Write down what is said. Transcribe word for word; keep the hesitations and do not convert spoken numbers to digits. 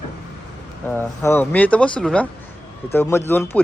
अं, हो, मी इथं बसलो ना, इथं मध्ये दोन पुरी.